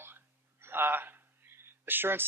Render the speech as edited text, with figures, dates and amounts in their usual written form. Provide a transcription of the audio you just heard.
Assurance.